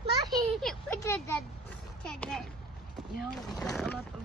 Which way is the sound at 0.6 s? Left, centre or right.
Centre.